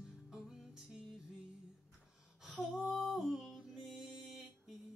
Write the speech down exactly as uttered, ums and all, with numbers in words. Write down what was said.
On T V. Hold me.